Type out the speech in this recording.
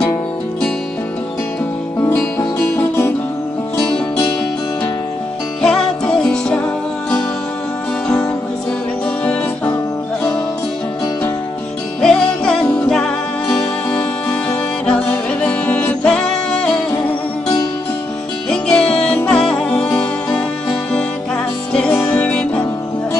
Catfish John was a river hobo. He lived and died on the river bend. Thinking back, I still remember.